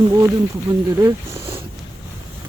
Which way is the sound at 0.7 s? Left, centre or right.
Right.